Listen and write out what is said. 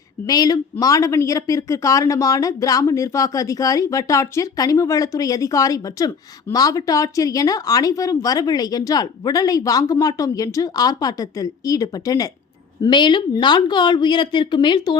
மேலும் மாணவன் இறப்பிற்கு காரணமான கிராம நிர்வாக அதிகாரி, வட்டாட்சியர், கனிம வளத்துறை அதிகாரி மற்றும் மாவட்ட ஆட்சியர் என அனைவரும் வரவில்லை என்றால் உடலை வாங்க மாட்டோம் என்று ஆர்ப்பாட்டத்தில் ஈடுபட்டனர். மேலும் 4 ஆள் உயரத்திற்கு மேல்.